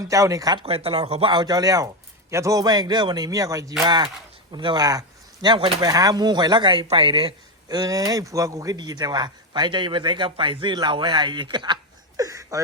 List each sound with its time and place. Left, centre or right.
0.1 s speech: centre